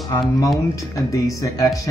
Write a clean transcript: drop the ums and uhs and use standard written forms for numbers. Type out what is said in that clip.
Unmount this action.